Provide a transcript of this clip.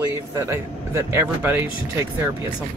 Believe that everybody should take therapy at some